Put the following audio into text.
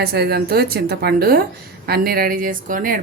Size అంతా చింతపండు అన్నీ రెడీ చేసుకొని.